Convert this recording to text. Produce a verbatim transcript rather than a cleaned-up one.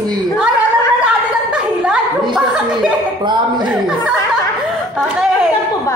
Sweet. Ay, alam na natin ang dahilan kung Hindi siya sweet. Promise. Okay. Ito ba?